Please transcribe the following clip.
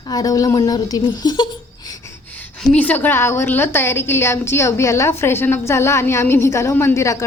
आरवला म्हणणार होती मी. मी सगळं आवरलं, तयारी केली आमची, अभियाला फ्रेशन अप झाला आणि आम्ही निघालो मंदिराकडे.